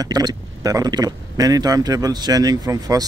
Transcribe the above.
Many timetables changing from first.